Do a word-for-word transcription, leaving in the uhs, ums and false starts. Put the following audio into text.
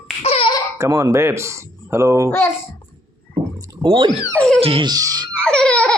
Come on, babes. Hello. Yes. ওই।